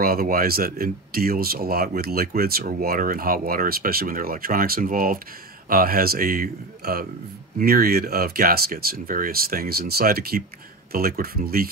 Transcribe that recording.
Otherwise that it deals a lot with liquids or water and hot water, especially when there are electronics involved, has a myriad of gaskets and various things inside to keep the liquid from leaking.